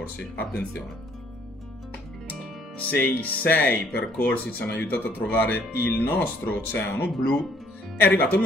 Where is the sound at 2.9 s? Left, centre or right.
Left.